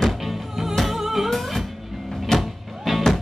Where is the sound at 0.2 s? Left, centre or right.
Centre.